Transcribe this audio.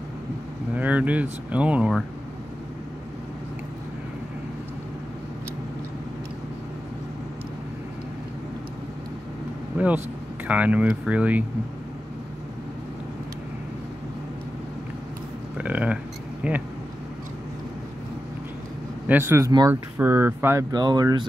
There it is, Eleanor. Wheels kind of move freely, but yeah. This was marked for $5.